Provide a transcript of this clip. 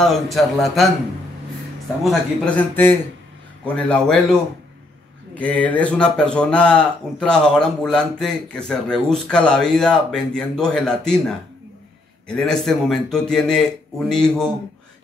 Don Charlatán. Estamos aquí presente con el abuelo, que él es una persona, un trabajador ambulante que se rebusca la vida vendiendo gelatina. Él en este momento tiene un hijo.